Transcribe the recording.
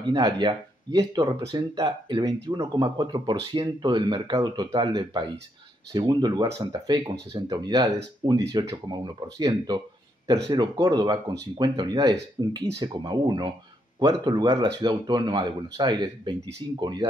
Maquinaria, y esto representa el 21,4% del mercado total del país. Segundo lugar, Santa Fe con 60 unidades, un 18,1%. Tercero, Córdoba con 50 unidades, un 15,1%. Cuarto lugar, la Ciudad Autónoma de Buenos Aires, 25 unidades.